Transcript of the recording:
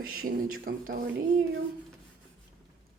Розчинничком та олією.